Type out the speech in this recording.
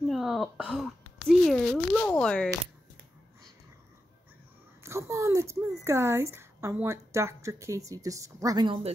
No. Oh, dear Lord. Come on, let's move, guys. I want Dr. Casey just scrubbing on this.